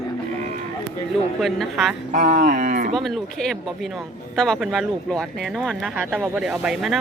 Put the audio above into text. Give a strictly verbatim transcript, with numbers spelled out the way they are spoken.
ลูกเพิ่นนะคะ สิว่ามันลูกเคฟบ่พี่น้อง แต่ว่าเพิ่นว่าลูกหลอดแน่นอนนะคะ แต่ว่าบ่ได้เอาใบมานำ